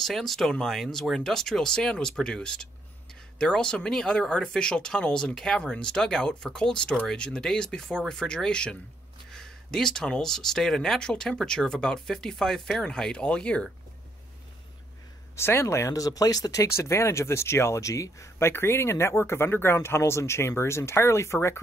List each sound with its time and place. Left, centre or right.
0.0 s speech: centre
15.3 s speech: left
16.6 s speech: left